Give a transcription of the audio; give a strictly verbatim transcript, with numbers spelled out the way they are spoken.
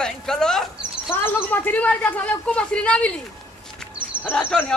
चलो। साल लोग मछली मार जा साले को मछली ना मिली। अरे तो।